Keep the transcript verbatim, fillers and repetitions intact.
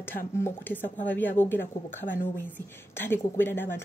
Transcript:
Mu kuteesa kw'ababi aboogera ku bukaba n'obwenzi. Tandika okubeera n'abantu.